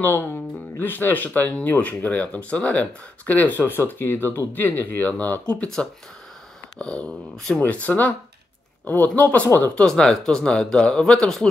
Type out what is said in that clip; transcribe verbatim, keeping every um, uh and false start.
Но лично я считаю не очень вероятным сценарием. Скорее всего, все-таки ей дадут денег, и она купится. Всему есть цена. Вот. Но посмотрим, кто знает, кто знает, да. В этом случае.